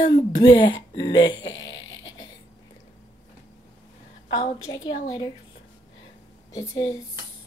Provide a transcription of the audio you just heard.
Batman. I'll check you out later. This is.